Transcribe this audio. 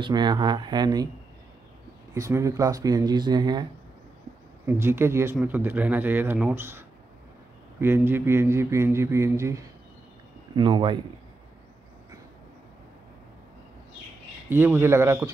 इसमें यहाँ है नहीं। इसमें भी क्लास PNG से है। GK GS में तो रहना चाहिए था notes. PNG PNG PNG PNG, no भाई, ये मुझे लग रहा है कुछ।